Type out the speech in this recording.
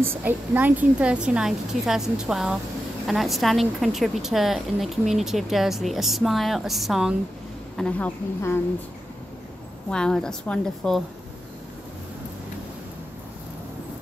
1939 to 2012, an outstanding contributor in the community of Dursley, a smile, a song, and a helping hand. Wow, that's wonderful.